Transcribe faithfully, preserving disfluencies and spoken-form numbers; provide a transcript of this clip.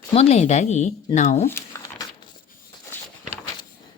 ಮೊದಲನೇದಾಗಿ ನಾವು.